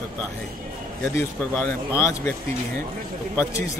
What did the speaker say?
है। यदि उस परिवार में 5 व्यक्ति भी हैं तो 25।